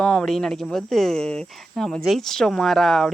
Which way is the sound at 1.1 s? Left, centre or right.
Centre.